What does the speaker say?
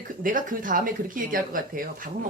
내가 그 다음에 그렇게 얘기할 것 같아요. 밥은.